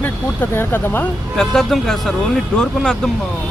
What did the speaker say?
పూర్తి వెనకద్దమా? పెద్ద అద్దం కాదు సార్, ఓన్లీ డోర్కున్న అద్దం.